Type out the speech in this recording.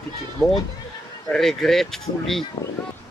Mode, regretfully.